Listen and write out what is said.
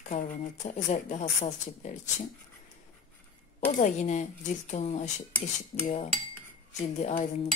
Karbonatı özellikle hassas ciltler için. O da yine cilt tonunu eşitliyor. Cildi aydınlık.